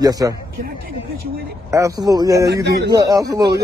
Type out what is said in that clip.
Yes, sir. Can I take a picture with it? Absolutely. Yeah, you do. Yeah, absolutely.